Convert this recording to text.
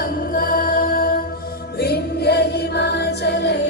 Ganga Vindhya Himachal.